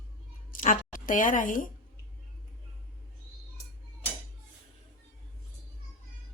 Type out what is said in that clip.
तयार आहे.